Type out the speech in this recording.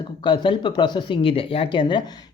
ಸ್ವಲ್ಪ ಪ್ರೊಸೆಸಿಂಗ್ ಇದೆ. ಯಾಕೆ ಅಂದರೆ